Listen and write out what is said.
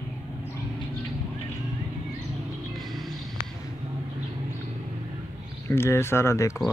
ये सारा देखो।